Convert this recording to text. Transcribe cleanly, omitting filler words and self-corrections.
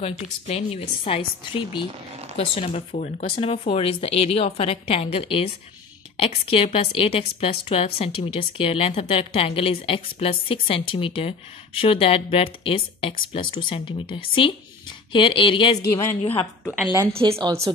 Going to explain you exercise 3b, question number 4. And question number 4 is the area of a rectangle is x square plus 8x plus 12 centimeter square. Length of the rectangle is x plus 6 centimeter. Show that breadth is x plus 2 centimeter. See, here area is given and you have to, and length is also